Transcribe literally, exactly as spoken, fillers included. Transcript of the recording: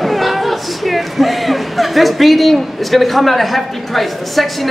This beating is gonna come at a hefty price. The sexiness.